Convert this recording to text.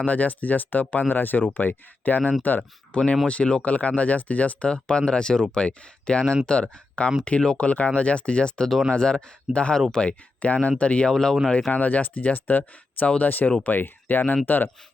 कांदा जास्तीत जास्त 1500 रुपये. त्यानंतर पुणे मोशी लोकल कांदा जास्तीत जास्त 1500 रुपये. त्यानंतर कामठी लोकल कांदा जास्तीत जास्त 2010 रुपये. त्यानंतर येवला उन्हाळी कांदा जास्तीत जास्त 1400 रुपये. त्यानंतर.